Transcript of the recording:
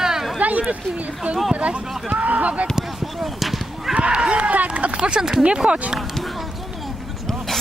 Za niebieskim jestem teraz. W obecnej sytuacji. Tak, od początku. Nie wchodź.